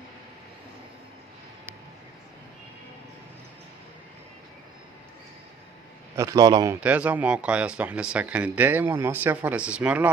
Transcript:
إطلالة ممتازة وموقع يصلح للسكن الدائم والمصيف والاستثمار.